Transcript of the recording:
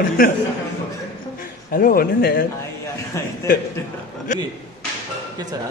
Hello भन्नु न यार। के छ?